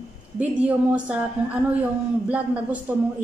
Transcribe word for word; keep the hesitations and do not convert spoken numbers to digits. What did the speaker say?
video mo sa kung ano yung vlog na gusto mo.